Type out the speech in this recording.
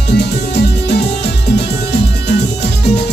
(no speech)